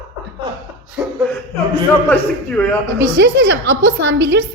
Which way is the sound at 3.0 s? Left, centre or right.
Right.